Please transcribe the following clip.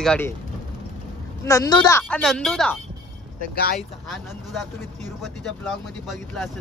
गाडी आहे. नंदुदा, नंदुदा. तर गाईज, हा नंदुदा तुम्ही तिरुपतीच्या ब्लॉग मध्ये बघितला असेल.